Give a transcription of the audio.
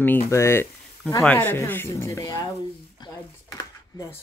Me, but I'm quite sure she today. That's.